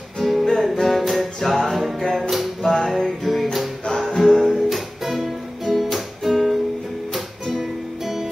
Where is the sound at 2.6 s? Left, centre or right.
Centre.